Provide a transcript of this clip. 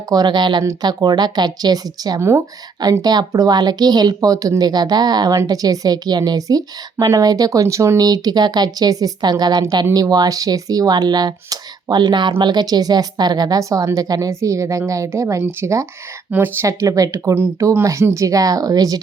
కూరగాయలంతా కూడా కట్ చేసి ఇచ్చాము. అంటే అప్పుడు వాళ్ళకి హెల్ప్ అవుతుంది కదా వంట చేసేకి అనేసి. మనమైతే కొంచెం నీట్గా కట్ చేసి ఇస్తాం కదా, అంటే అన్నీ వాష్ చేసి వాళ్ళు నార్మల్గా చేసేస్తారు కదా. సో అందుకనేసి ఈ విధంగా అయితే మంచిగా ముచ్చట్లు పెట్టుకుంటూ మంచిగా.